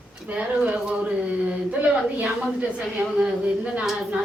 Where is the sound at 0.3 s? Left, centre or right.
Right.